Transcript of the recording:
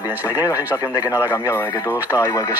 Ahí tienes la sensación de que nada ha cambiado, de que todo está igual que